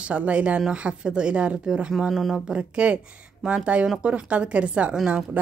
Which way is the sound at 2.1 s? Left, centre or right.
Centre.